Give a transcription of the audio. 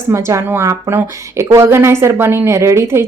મજાનું આપણું એક ઓર્ગેનાઇઝર બનીને રેડી થઈ.